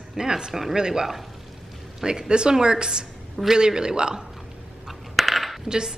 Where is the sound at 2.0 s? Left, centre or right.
Centre.